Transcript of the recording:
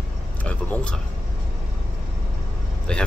Over Malta. They have